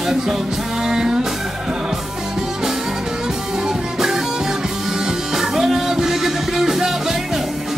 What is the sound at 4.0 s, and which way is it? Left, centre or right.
Music, centre.